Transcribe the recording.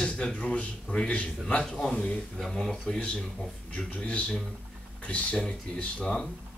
Is the Druze religion, not only the monotheism of Judaism, Christianity, Islam.